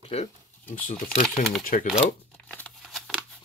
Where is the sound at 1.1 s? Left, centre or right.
Centre.